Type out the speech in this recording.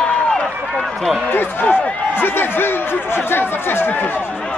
Co? Ty że rzucił się za wcześnie, kurwa.